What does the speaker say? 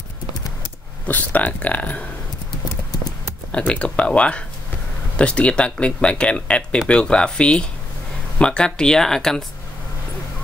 Pustaka. Nah, klik ke bawah, terus kita klik bagian add bibliography, maka dia akan